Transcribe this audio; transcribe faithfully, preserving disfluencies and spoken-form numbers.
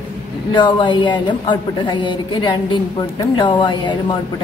Law ആയാലും output high ആയിരിക്കും. രണ്ട് ഇൻപുട്ടും ലോ ആയാലും ഔട്ട്പുട്ട്.